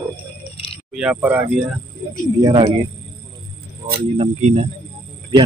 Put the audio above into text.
तो यहाँ पर आ गया बियर आ गई और ये नमकीन है।